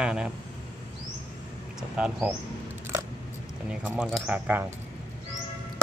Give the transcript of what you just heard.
5 นะครับ สตาร์ท 6 ตัวนี้ common ก็ขากลาง